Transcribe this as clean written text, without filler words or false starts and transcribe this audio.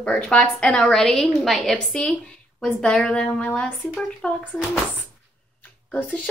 Birchbox, and already my Ipsy was better than my last two Birchboxes. Goes to show.